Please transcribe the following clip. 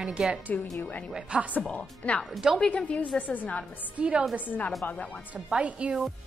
To get to you any way possible. Now, don't be confused. This is not a mosquito. This is not a bug that wants to bite you.